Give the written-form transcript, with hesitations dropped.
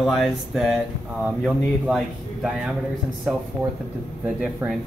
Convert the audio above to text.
Realize that you'll need like diameters and so forth of the different